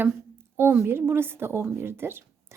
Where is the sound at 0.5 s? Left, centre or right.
Right.